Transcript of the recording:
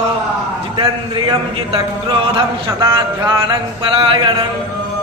जितेन्द्रियं जितक्रोधं सदा ध्यानं परायणं।